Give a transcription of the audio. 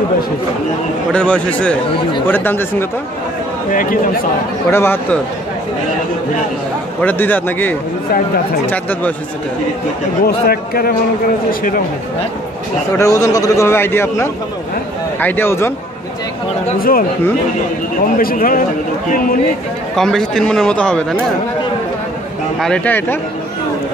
ওটার বয়স হয়েছে। ওটার দাম চাইছেন কত? একই দাম। ওটা 72। ওটা দুই দাঁত নাকি? চার দাঁত। চার দাঁত বয়স হয়েছে এটা। গোস্ত একেবারে মনে করে যে সেরকম। ওটার ওজন কতটুকু হবে আইডিয়া আপনার? আইডিয়া ওজন? ওজন কম বেশি ধরো 3 মণি। কম বেশি 3 মনের মতো হবে, তাই না? আর এটা এটা?